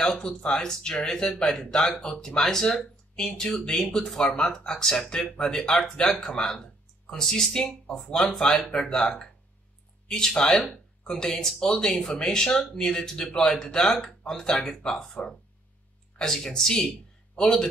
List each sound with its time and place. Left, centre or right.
0.0 s speech: centre
8.8 s speech: centre